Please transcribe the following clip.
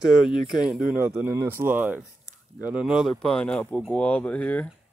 Tell you can't do nothing in this life. Got another pineapple guava here.